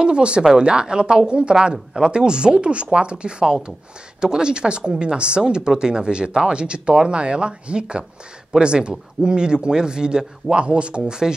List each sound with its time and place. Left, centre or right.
0.0 s speech: right